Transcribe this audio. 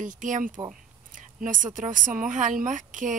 El tiempo. Nosotros somos almas que